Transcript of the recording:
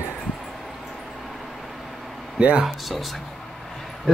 Yeah, so it's like.